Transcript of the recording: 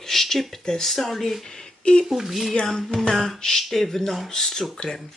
Szczyptę soli i ubijam na sztywno z cukrem.